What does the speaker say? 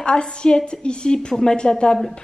Assiette ici pour mettre la table.